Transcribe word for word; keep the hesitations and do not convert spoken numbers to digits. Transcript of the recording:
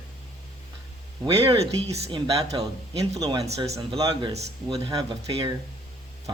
Where these embattled influencers and vloggers would have a fair.